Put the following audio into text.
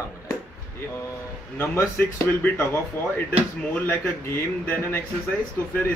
होता है। Number 6 will be tug of war. It is more like a game than an exercise. तो फिर।